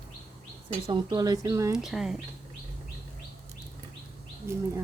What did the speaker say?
ใส่สองตัวเลยใช่ไหม ใช่ นี่ไม่